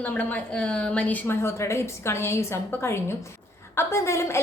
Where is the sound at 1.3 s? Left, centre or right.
Left.